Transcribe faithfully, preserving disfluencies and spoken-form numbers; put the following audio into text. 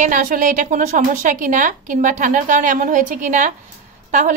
আসলে এটা কোনো সমস্যা কিনা কিংবা ঠান্ডার কারণে এমন হয়েছে কিনা। তাহলে।